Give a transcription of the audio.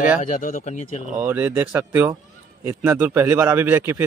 आजादवा दुकनिया चल। और ये देख सकते हो इतना दूर पहली बार। अभी भी देखिए फिर।